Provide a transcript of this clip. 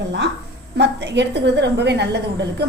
மற்ற எடுத்துக்கிறது ரொம்பவே நல்லது உடலுக்கு.